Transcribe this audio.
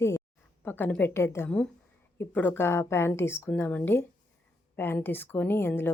పక్కన పెట్టేద్దాము. ఇప్పుడు ఒక ప్యాన్ తీసుకుందామండి. ప్యాన్ తీసుకొని అందులో